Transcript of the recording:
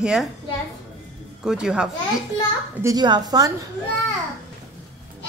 Here? Yes. Good, you have. Yes, no. Did you have fun? No.